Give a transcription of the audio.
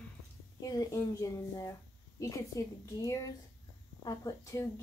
Here's the engine in there. You can see the gears. I put two